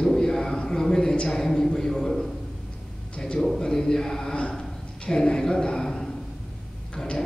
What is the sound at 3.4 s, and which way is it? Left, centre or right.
A man's voice, centre.